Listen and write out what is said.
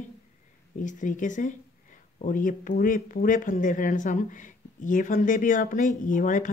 इस तरीके से। और ये पूरे पूरे फंदे फ्रेंड्स, हम ये फंदे भी और अपने ये वाले।